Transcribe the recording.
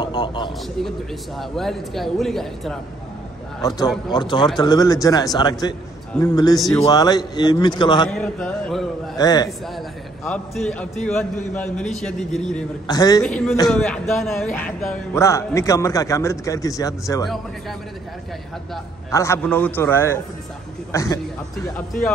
Iga duceyso, waalidkaaga weligaa ixtiraam. Horta laba lajana is aragtay, nin Malaysia waalay iyo mid kaloo had. Abtiga hadduu imaado Malaysia haddii gariiray marka. Wixii madooba way cadaanaya, wixii cadaan. Waraa, ninkan markaa kaamirada ka arkaysa hadda see waay? Yo, marka kaamirada ka arkaya hadda. Hal xab noogu tuuraaye. Fadhisaa markii wax sheegaya. Abtiga.